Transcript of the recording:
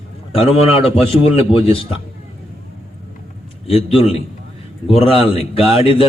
కనుమనాడు పశువుల్ని పూజిస్తాం, ఎద్దుల్ని, గుర్రాల్ని, గాడిద.